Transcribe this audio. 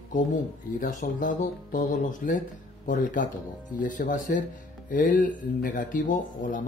común. Irá soldado todos los LED por el cátodo y ese va a ser el negativo o la